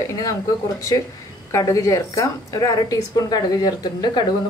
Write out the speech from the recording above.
ഇനി നമുക്ക് കുറച്ച് കടുക് ചേർക്കാം. ഒരു അര ടീസ്പൂൺ കടുക് ചേർത്തിട്ടുണ്ട്. കടുക് ഒന്ന്